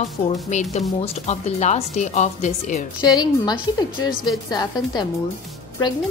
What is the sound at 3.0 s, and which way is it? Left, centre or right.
A woman's voice, centre.